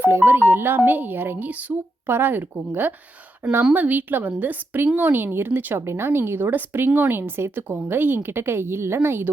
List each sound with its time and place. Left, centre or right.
0.0 s a woman's voice: right